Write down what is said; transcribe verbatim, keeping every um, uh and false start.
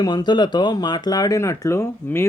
మంతులతో మాట్లాడినట్లు మీ.